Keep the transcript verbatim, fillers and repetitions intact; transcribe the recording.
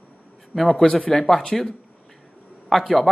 Mesma coisa, filiar em partido. Aqui, ó.